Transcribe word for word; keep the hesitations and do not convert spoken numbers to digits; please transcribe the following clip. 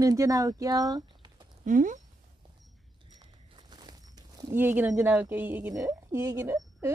언제 나올게요? 응? 이 얘기는 언제 나올게요? 이 얘기는? 이 얘기는? 응?